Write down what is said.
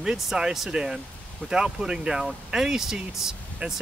Mid-size sedan without putting down any seats and